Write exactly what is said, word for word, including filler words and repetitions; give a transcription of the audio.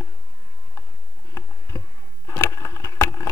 (no speech)